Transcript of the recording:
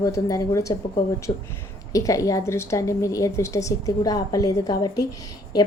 పోతుందని కూడా చెప్పుకోవచ్చు. ఇక ఈ అదృష్టాన్ని మీరు ఏ దుష్టశక్తి కూడా ఆపలేదు కాబట్టి.